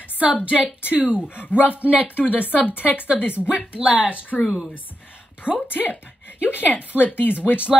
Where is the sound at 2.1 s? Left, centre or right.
Left.